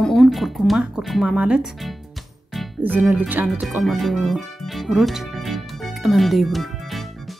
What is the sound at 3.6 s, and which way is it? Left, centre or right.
Music, centre.